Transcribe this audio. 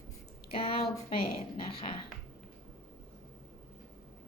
98 นะคะ